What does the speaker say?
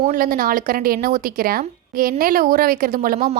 3லேருந்து 4 கரண்டி எண்ணெய் ஊற்றிக்கிறேன். எண்ணெயில் ஊற வைக்கிறது மூலமாக.